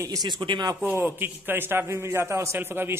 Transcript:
इस स्कूटी में आपको किक का स्टार्ट भी मिल जाता है और सेल्फ का भी।